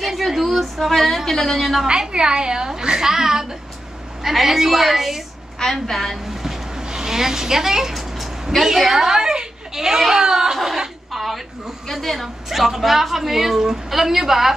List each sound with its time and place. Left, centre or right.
0.0 s speech: centre
1.9 s a woman's voice: centre
5.6 s a woman's voice: centre
6.3 s speech: centre